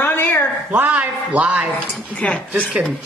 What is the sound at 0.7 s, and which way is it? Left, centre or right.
Speech, centre.